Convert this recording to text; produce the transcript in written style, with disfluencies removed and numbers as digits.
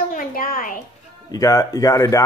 One die. You got to die.